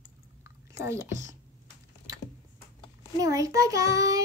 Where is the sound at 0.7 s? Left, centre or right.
Centre.